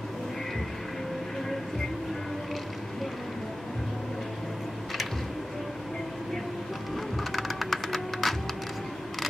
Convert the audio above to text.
(no speech)